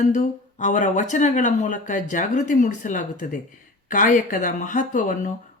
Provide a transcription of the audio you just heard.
ಅಂದು ಅವರ ವಚನಗಳ ಮೂಲಕ ಜಾಗೃತಿ ಮೂಡಿಸಲಾಗುತ್ತದೆ. ಕಾಯಕದ ಮಹತ್ವವನ್ನು.